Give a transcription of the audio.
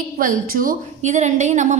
Equal to இது ரெண்டையும் நம்ம.